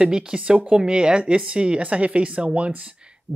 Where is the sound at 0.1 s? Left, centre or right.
Centre.